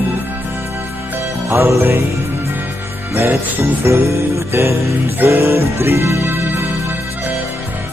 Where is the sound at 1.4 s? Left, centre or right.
Right.